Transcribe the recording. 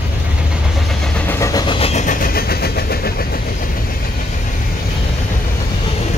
(no speech)